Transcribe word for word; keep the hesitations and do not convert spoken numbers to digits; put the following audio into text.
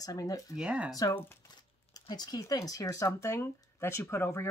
I mean, Yeah. So it's key things. Here's something that you put over your